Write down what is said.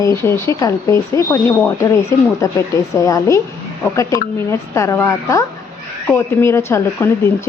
వేసేసి కలిపేసి కొన్ని వాటర్ వేసి మూత పెట్టేసేయాలి. ఒక 10 మినిట్స్ తర్వాత కొత్తిమీర చల్లుకొని దించి.